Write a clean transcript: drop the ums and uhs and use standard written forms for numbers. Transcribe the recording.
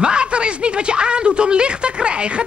Water is niet wat je aandoet om licht te krijgen.